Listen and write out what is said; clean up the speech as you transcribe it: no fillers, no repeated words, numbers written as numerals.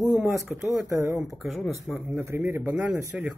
Маску, то это я вам покажу на примере банально, все легко.